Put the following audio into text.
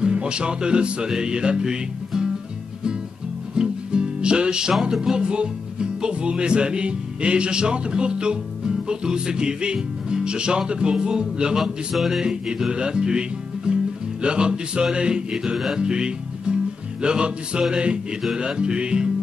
On chante le soleil et la pluie. Je chante pour vous mes amis, et je chante pour tout ce qui vit. Je chante pour vous le rock du soleil et de la pluie. Le rock du soleil et de la pluie. Le rock du soleil et de la pluie.